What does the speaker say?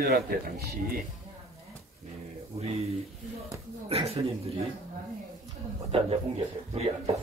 임진왜란 때 당시 우리 스님들이 어떤 이제 옮겨서 불이 안 타서.